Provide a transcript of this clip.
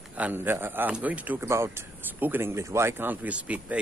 And I'm going to talk about spoken English. Why can't we speak the